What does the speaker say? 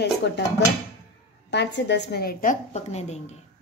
इसको ढककर 5 से 10 मिनट तक पकने देंगे।